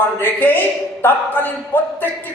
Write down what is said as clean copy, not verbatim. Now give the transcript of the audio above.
রেখেই তৎকালীন প্রত্যেকটি।